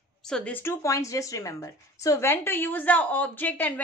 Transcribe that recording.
So these 2 points just remember. So when to use the object and